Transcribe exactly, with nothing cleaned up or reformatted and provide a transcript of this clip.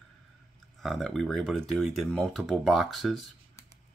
uh, that we were able to do. He did multiple boxes.